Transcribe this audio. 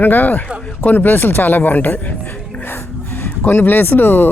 కొన్ని ప్లేసులు చాలా బాగుంటాయి, కొన్ని ప్లేసులు.